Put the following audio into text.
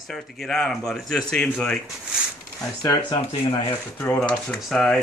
Start to get on them, but it just seems like I start something and I have to throw it off to the side.